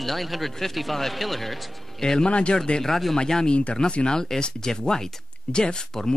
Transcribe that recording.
955 kilohertz. El manager de Radio Miami Internacional es Jeff White. Jeff, por